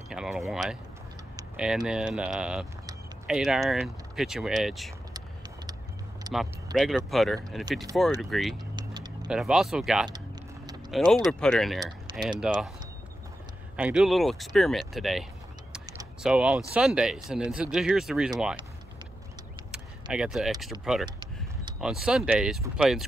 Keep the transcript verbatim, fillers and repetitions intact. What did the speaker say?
I don't know why. And then uh, eight iron, pitching wedge, my regular putter, and a fifty-four degree. But I've also got an older putter in there, and uh, I can do a little experiment today. So on Sundays, and then here's the reason why I got the extra putter. On Sundays, we play in